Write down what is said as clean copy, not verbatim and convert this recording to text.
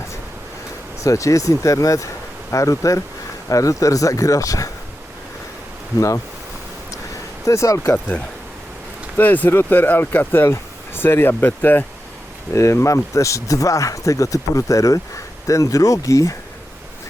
Słuchajcie, jest internet, a router? A router za grosze. No. To jest Alcatel. To jest router Alcatel seria BT. Mam też dwa tego typu routery. Ten drugi